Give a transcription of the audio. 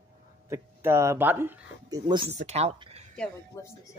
The button? It lifts the couch. Yeah, like lifts this.